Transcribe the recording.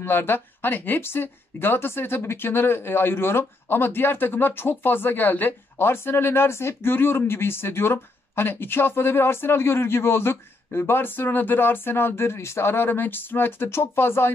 Takımlarda. Hani hepsi Galatasaray'ı tabii bir kenara ayırıyorum ama diğer takımlar çok fazla geldi. Arsenal'i neredeyse hep görüyorum gibi hissediyorum. Hani 2 haftada bir Arsenal görür gibi olduk. Barcelona'dır, Arsenal'dır, işte ara ara Manchester United'dır, çok fazla aynı.